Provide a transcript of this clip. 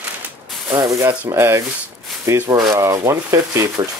Alright, we got some eggs. These were $1.50 for